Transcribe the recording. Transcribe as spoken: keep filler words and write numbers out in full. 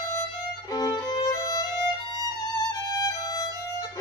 (no speech)